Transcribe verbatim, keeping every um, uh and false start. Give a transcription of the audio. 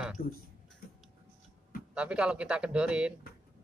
Tapi kalau kita kendorin.